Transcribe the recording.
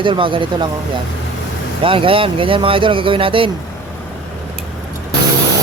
Idol, mga ganito lang oh. Yan. Yan, ganyan, ganyan mga idol ang gagawin natin.